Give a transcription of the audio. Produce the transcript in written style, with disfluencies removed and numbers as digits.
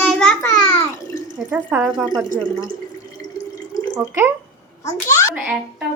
এটা সারার পাপার জন্য। ওকে। একটা।